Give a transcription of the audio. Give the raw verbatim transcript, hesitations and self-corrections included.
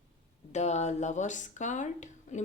The Lovers card.